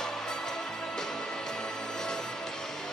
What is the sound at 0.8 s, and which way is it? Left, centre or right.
Music, centre.